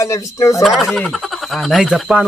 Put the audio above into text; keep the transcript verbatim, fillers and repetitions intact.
અને વિષ્ણુ સ્વાહા. આ નહીં જપ્પાનું.